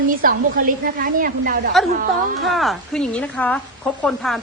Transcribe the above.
มีสองบุคลิกนะคะเนี่ยคุณดาวดอก อ่ะถูกต้องค่ะ คืออย่างนี้นะคะคบคนพาล